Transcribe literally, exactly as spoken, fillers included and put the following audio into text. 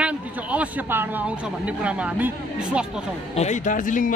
क्रान्ति चाहिँ अवश्य पहाडमा आउँछ भन्ने कुरामा हामी विश्वस्त छौँ। है दार्जिलिङमा।